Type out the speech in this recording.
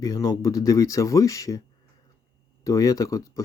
Бігунок буде дивитися вище, то я так от.